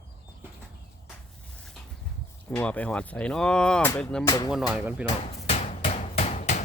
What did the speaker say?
งัวไปหอดใส่เนาะไปน้ำเบิ่งงัวหน่อยก่อนพี่น้อง